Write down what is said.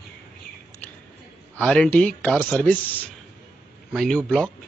RNT car service, my new blog.